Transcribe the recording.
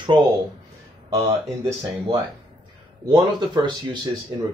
Control in the same way. One of the first uses in